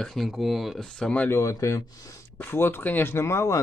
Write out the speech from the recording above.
Технику, самолеты. К флоту, конечно, мало.